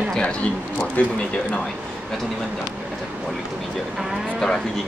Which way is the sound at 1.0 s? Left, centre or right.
Left.